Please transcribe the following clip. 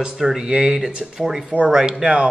as 38. It's at 44 right now.